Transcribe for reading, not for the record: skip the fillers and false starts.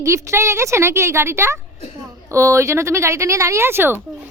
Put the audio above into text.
গিফটটাই লেগেছে নাকি এই গাড়িটা? ও, ওই জন্য তুমি গাড়িটা নিয়ে দাঁড়িয়ে আছো।